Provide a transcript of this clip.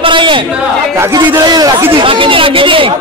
राखी जी इधर आइए, राखी जी। राखी जी, राखी जी।